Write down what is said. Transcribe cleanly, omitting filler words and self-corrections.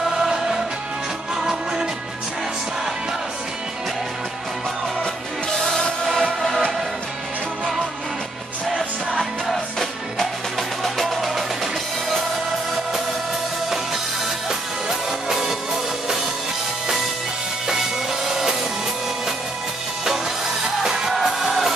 Come on, women, just like us. Baby, we were born to run. Come on, honey, just like us. Baby, we were born to run.